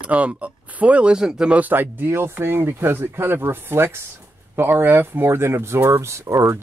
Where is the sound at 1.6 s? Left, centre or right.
Right.